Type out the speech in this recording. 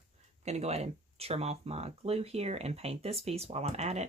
I'm going to go ahead and trim off my glue here and paint this piece while I'm at it.